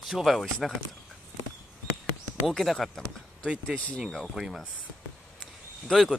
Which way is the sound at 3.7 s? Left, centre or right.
Centre.